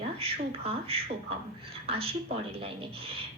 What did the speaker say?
শোভা, শোভম। আসি পরের লাইনে।